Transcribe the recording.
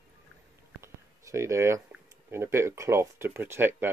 See there, and a bit of cloth to protect that.